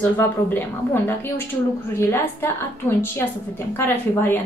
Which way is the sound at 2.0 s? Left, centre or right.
Left.